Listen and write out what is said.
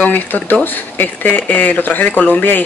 Son estos dos. Este lo traje de Colombia y